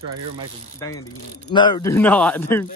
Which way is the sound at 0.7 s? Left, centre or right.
Centre.